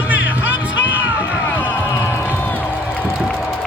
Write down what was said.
함성!